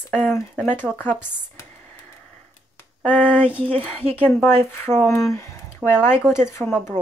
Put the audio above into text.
The metal cups you can buy from, well, I got it from abroad.